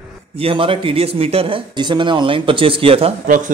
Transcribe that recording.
ये हमारा TDS metre है जिसे मैंने ऑनलाइन परचेज किया था। अप्रॉक्स।